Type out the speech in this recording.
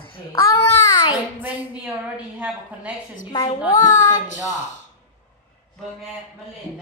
All right. When we already have a connection, you My should not just turn it off. เบิ่งแม่มันเล่น.